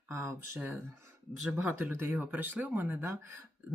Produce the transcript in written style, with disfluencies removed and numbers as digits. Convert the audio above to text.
А вже багато людей його пройшли у мене, да?